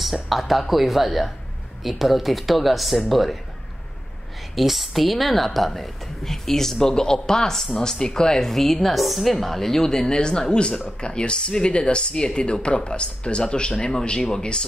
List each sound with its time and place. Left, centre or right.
0.0 s speech: centre
4.6 s a woman's voice: centre